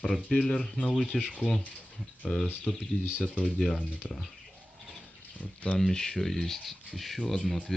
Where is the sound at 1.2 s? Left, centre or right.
Right.